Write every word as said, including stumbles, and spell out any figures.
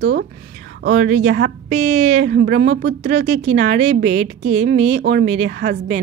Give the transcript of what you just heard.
तो। और यहाँ पे ब्रह्मपुत्र के किनारे बैठ के मैं और मेरे हस्बैंड।